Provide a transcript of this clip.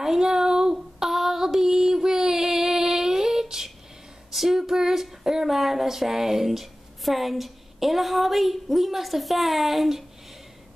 I know I'll be rich. Supers are my best friend. Friend in a hobby we must defend.